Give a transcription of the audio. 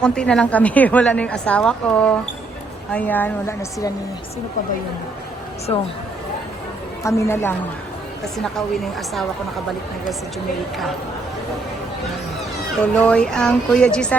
Konti na lang kami. Wala na yung asawa ko. Ayan, wala na sila ni... Sino pa ba yun? So, kami na lang. Kasi nakauwi na yung asawa ko, nakabalik na guys sa Jamaica. Tuloy ang Kuya G.